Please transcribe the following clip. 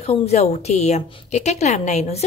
Không dầu thì cái cách làm này nó rất.